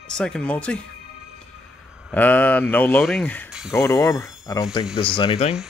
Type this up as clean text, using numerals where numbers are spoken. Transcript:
Second multi. No loading. Gold orb. I don't think this is anything.